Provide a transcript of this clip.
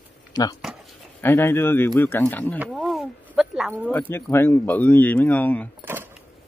Nào, đây đây đưa review cận cảnh thôi. Bích lòng luôn. Ít nhất phải bự gì mới ngon.